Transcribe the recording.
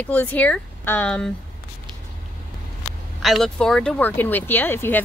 Michael is here. I look forward to working with you. If you have